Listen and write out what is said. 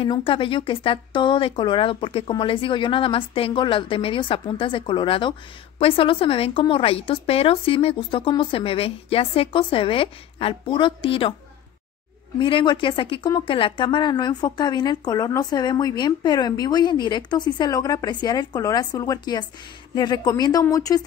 En un cabello que está todo decolorado, porque como les digo, yo nada más tengo las de medios a puntas de colorado, pues solo se me ven como rayitos, pero sí me gustó cómo se me ve. Ya seco se ve al puro tiro. Miren, huerquillas, aquí como que la cámara no enfoca bien el color, no se ve muy bien, pero en vivo y en directo sí se logra apreciar el color azul, huerquillas. Les recomiendo mucho este